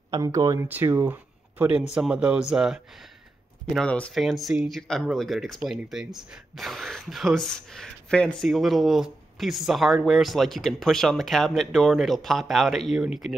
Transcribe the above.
I'm going to put in some of those, you know, those fancy, I'm really good at explaining things, those fancy little pieces of hardware, so like you can push on the cabinet door and it'll pop out at you and you can